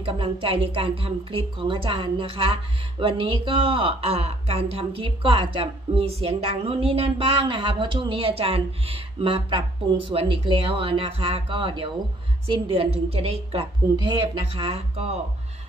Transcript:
กำลังใจในการทำคลิปของอาจารย์นะคะ วันนี้ก็ การทำคลิปก็อาจจะมีเสียงดังนู่นนี่นั่นบ้างนะคะ เพราะช่วงนี้อาจารย์มาปรับปรุงสวนอีกแล้วนะคะ ก็เดี๋ยวสิ้นเดือนถึงจะได้กลับกรุงเทพนะคะ ก็